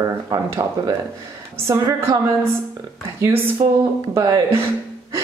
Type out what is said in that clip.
On top of it. Some of your comments useful, but